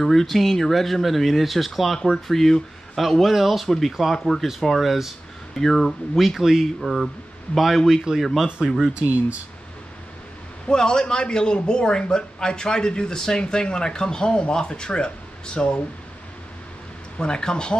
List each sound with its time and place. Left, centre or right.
0.0 s speech: centre
3.6 s speech: centre
5.6 s speech: centre
8.9 s speech: right
10.7 s a man's voice: centre
17.2 s a man's voice: centre